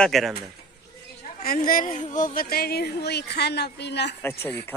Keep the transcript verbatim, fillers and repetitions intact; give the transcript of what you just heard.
क्या कर अंदर? अंदर वो पता नहीं, वही खाना पीना। अच्छा जी।